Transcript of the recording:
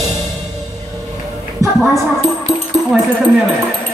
拍破声。我会使转了未？